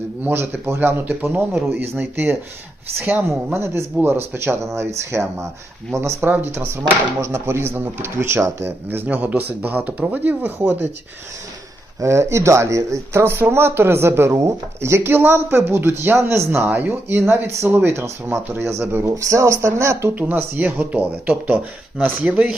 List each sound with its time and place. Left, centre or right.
0.3 s speech: right
3.2 s speech: right
4.0 s speech: right
4.4 s speech: right
9.0 s speech: right
11.9 s speech: right
13.2 s speech: right
16.6 s speech: right
19.1 s speech: right
20.1 s speech: right